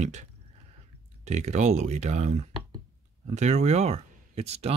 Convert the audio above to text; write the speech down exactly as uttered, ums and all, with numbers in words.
Take it all the way down, and there we are. It's done.